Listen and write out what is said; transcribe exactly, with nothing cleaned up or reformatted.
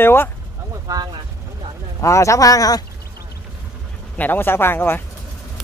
Á. Đóng ngoài Phan nè. À, xã Phan hả? Này đóng ở xã Phan các bạn.